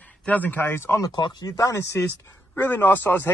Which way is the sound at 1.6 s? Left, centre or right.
Left.